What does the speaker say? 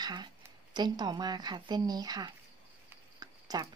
ค่ะเส้นต่อมาค่ะเส้นนี้ค่ะ จับ